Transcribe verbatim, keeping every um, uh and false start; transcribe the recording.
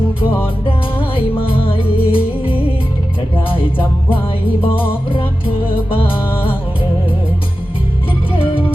ก่อนได้ไหม จะได้จำไว้บอกรักเธอบ้างเออ คิดถึง